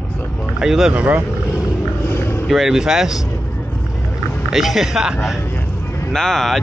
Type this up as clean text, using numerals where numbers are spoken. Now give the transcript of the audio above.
How you living, bro? You ready to be fast? Yeah. Nah, I